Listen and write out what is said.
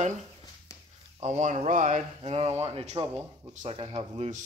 I want to ride and I don't want any trouble. Looks like I have loose